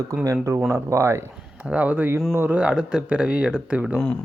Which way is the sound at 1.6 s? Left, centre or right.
Right.